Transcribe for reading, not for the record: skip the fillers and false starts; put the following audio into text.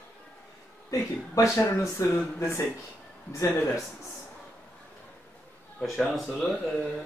Peki başarının sırrı desek bize ne dersiniz? Başarının sırrı.